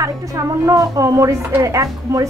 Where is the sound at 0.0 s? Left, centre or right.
Right.